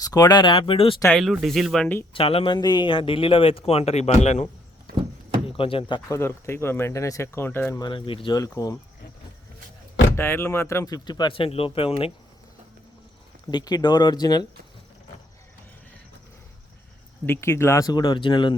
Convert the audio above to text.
Skoda rapid style diesel బండి. చాలామంది ఢిల్లీలో వెతుకు అంటారు ఈ బండ్లను. ఇవి కొంచెం తక్కువ దొరుకుతాయి, కొంచెం మెయింటెనెన్స్ ఎక్కువ ఉంటుందని మనం వీటి జోలికి పోం. టైర్లు మాత్రం 50% లోపే ఉన్నాయి. Dickey door original, dickey glass కూడా ఒరిజినల్ ఉంది.